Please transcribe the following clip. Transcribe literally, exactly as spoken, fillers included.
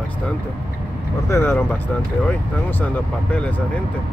Bastante. Ordenaron bastante hoy. Están usando papel esa gente.